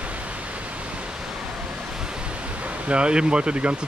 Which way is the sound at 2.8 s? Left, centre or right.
Right.